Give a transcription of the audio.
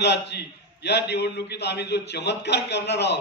या निवडणुकीत आम्ही जो चमत्कार करणार आहोत.